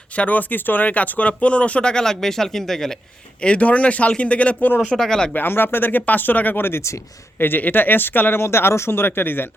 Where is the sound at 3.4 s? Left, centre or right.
Left.